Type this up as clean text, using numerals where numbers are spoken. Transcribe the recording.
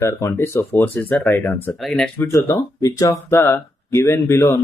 County. So force is the right answer. అలాగే next bit చూద్దాం. Which of the given below